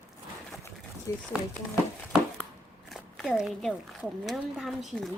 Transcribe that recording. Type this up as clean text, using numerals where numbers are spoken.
สีสวยจัง เดี๋ยวผมเริ่มทำสี